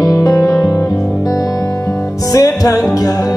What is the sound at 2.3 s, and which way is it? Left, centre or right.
Music, left.